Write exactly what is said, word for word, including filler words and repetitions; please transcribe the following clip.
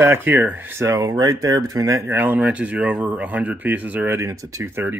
Back here. So right there between that and your Allen wrenches, you're over a hundred pieces already, and it's a two thirty.